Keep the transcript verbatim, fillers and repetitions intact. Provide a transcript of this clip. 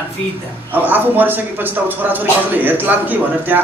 Feed them. अब आफू मरिसकेपछि त अब छोराछोरी कसैले हेर्लान् कि भनेर त्यहाँ।